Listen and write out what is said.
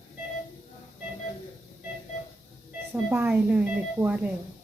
สบายเลยไม่กลัวแล้ว